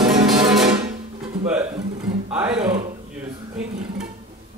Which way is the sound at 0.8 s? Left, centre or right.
Right.